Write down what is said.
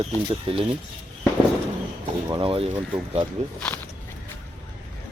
তিনটে ফেলে নিই। এই ঘনা ভাই এখন টোপ গাঁথবে।